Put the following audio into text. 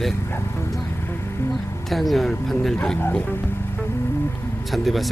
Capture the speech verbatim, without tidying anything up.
태양열 판넬도 있고 잔디밭.